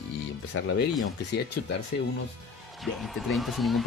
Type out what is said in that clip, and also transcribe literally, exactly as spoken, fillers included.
y empezarla a ver, y aunque sea chutarse unos veinte, treinta sin ningún